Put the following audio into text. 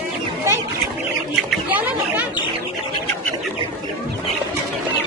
Ven. Ya lo.